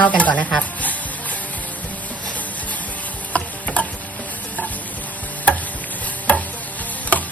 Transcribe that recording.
ากันก่อนนะครับ